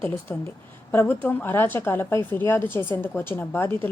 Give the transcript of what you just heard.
తెలుస్తోంది. ప్రభుత్వం అరాచకాలపై ఫిర్యాదు చేసేందుకు వచ్చిన బాధితుల.